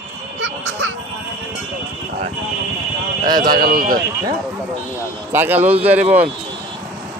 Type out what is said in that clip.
এ টাকা লুজ দে, টাকা লুজ দে রিবন।